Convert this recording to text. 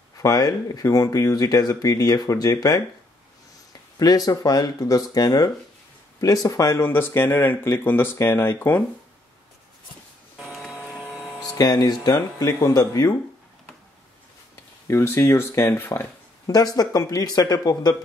File, if you want to use it as a PDF or JPEG. Place a file to the scanner. Place a file on the scanner and click on the scan icon. Scan is done. Click on the view. You will see your scanned file. That's the complete setup of the